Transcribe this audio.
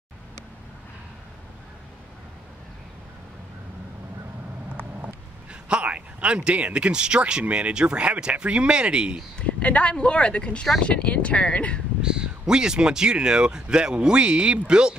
Hi, I'm Dan, the construction manager for Habitat for Humanity. And I'm Laura, the construction intern. We just want you to know that we built